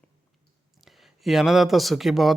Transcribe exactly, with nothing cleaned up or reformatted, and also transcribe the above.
ఈ అన్నదాత సుఖీభవ.